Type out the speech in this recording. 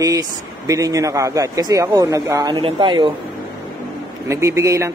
Is bilhin nyo na kagad. Kasi ako, ano lang tayo, nagbibigay lang.